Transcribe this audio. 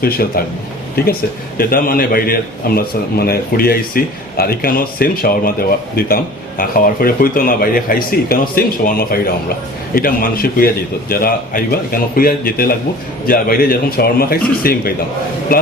Special থাকবো, ঠিক আছে? যেটা মানে বাইরে আমরা মানে করিয়ে আইছি, আর এখানেও সেম শাওয়ারমা দেওয়া দিতাম। আর খাওয়ার পরে হইতো না বাইরে খাইছি, এখানেও সেম শাওয়ারমা পাইলাম আমরা। এটা মানুষে কইয়া যেত, যারা আইবা এখানে কইয়া যেতে লাগবো যে বাইরে যেরকম শাওয়ারমা খাইছি সেম পাইতাম। প্লাস।